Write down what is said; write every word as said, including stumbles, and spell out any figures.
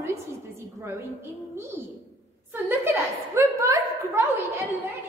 Ruti's busy growing in me. So look at us, we're both growing and learning.